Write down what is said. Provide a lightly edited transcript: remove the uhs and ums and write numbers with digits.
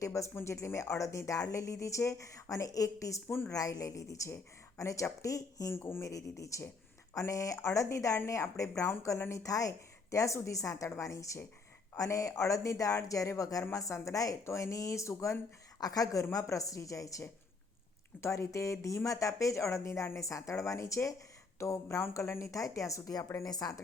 Tablespoon જેટલી મેં અડદની દાળ લઈ લીધી છે અને 1 ટીસ્પૂન રાઈ લઈ લીધી છે અને ચપટી હિંગ ઉમેરી દીધી છે. અને અડદની દાળને આપણે બ્રાઉન કલરની થાય ત્યાં સુધી સાંતળવાની છે. અને અડદની દાળ જ્યારે વઘારમાં સંતળાય તો એની સુગંધ આખા ઘરમાં પ્રસરી જાય છે. તો આ રીતે ધીમા તાપે જ અડદની દાળને સાંતળવાની છે. તો બ્રાઉન કલરની થાય ત્યાં સુધી આપણે એને સાંતળી.